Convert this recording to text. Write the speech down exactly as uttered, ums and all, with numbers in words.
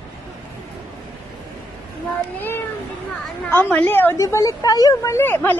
Mali yung dinaanan. Ah, mali. O, di balik tayo. Mali. Mali.